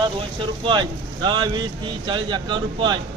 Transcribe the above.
200 रुपये, 10, 20, 30, 40, 51 रुपये.